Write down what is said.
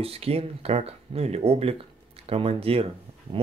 Скин, как, ну или облик, командир.